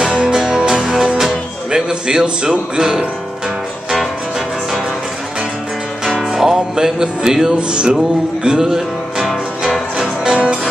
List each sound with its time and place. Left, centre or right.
0.0 s music: centre
1.7 s a man's voice: centre
2.7 s music: centre
6.3 s music: centre